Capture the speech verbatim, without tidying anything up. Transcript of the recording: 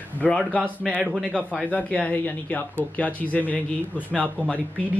Broadcast में add होने का फ़ायदा क्या है, यानी कि आपको क्या चीज़ें मिलेंगी, उसमें आपको हमारी पी।